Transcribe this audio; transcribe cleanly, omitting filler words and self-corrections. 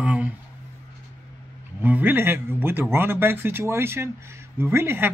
We really have, with the running back situation, we really haven't.